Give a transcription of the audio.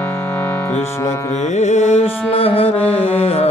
Krishna Krishna Hare.